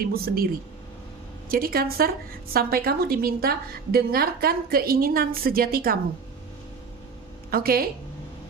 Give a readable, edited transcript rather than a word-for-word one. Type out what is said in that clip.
Sendiri. Jadi Cancer, sampai kamu diminta dengarkan keinginan sejati kamu. Oke?